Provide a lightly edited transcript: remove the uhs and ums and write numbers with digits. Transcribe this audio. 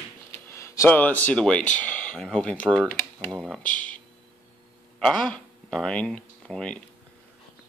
So let's see the weight. I'm hoping for a low amount. Ah, 9.